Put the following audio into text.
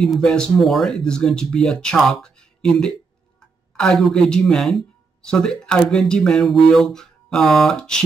Invest more, it is going to be a shock in the aggregate demand. So the aggregate demand will